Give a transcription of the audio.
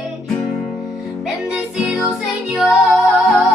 Bendecido Señor.